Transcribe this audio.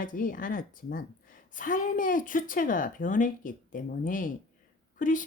않았지만 삶의 주체가 변했기 때문에.